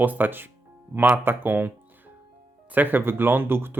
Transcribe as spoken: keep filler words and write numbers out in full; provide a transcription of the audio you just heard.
Postać ma taką cechę wyglądu,